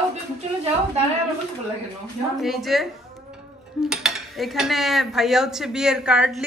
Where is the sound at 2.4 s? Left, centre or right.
Centre.